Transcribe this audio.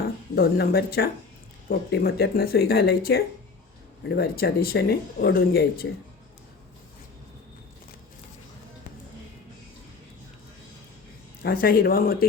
2 नंबरच्या पोपटी मोत्यातनं सुई घालायची आणि वरच्या दिशेने ओढून घ्यायचे. असा हिरवा मोती.